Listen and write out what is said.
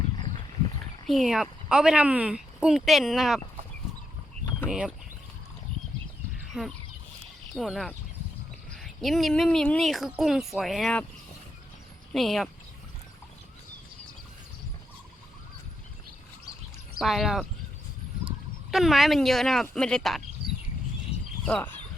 นี่ครับ เอาไปทำกุ้งเต้นนะครับ นี่ครับ ครับ นู่นนะครับ ยิ้มยิ้มยิ้มยิ้มนี่คือกุ้งฝอยนะครับ นี่ครับ ไปแล้วครับ ต้นไม้มันเยอะนะครับ ไม่ได้ตัด ก็